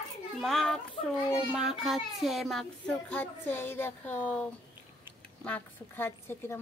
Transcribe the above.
মাকসু মা খাচ্ছে, মাকসু খাচ্ছে, এই দেখো মাকসু খাচ্ছে কিরম।